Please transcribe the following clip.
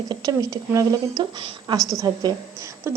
সেক্ষেত্রে মিষ্টি কুমড়াগুলো কিন্তু আস্ত থাকবে। তো।